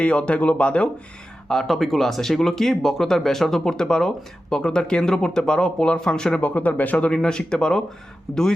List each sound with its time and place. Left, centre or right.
0.0 s speech: centre
1.5 s a man's voice: centre